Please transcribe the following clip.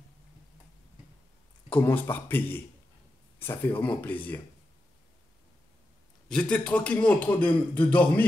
Commence par payer. Ça fait vraiment plaisir. J'étais tranquillement en train de dormir.